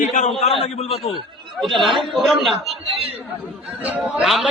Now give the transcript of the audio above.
কারণ কি বলবা তো? এটা রানিং প্রোগ্রাম না। আমরা।